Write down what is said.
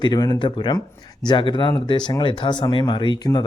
തിരുവനന്തപുരം. ജാഗ്രതാ നിർദ്ദേശങ്ങൾ യഥാസമയം അറിയിക്കുന്നതാണ്.